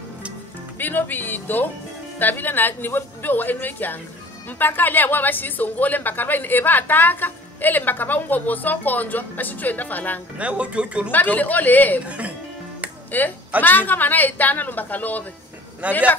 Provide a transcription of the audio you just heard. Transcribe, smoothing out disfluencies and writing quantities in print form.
Bino bido tabila na nibo byo wa enwe kyanga. Mpaka le abo bashisongole mpaka lwa eba ataka ele mpaka baungo bosokonjwa bashichwenda falanga. Na wo kyo luka. Babile ole ebo. Manga mana etana lumbaka lobe. Na bya.